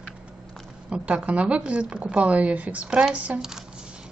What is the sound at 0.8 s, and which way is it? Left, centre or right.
A woman's voice, centre.